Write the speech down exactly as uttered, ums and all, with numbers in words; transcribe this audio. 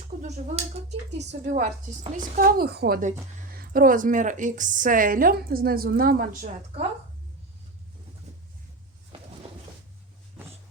Дуже велика кількість, собівартість низька виходить. Розмір ікс ель, знизу на манжетках.